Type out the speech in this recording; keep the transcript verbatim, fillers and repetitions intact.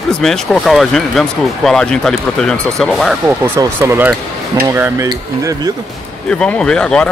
Simplesmente colocar o Aladdin, vemos que o Aladdin está ali protegendo seu celular, colocou seu celular num lugar meio indevido. E vamos ver agora.